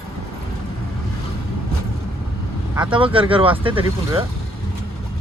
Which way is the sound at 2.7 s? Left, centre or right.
Centre.